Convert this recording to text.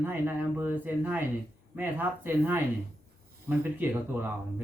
ให้นายอำเภอเซ็นให้นี่แม่ทัพเซ็นให้นี่ มันเป็นเกียรติกับตัวเรา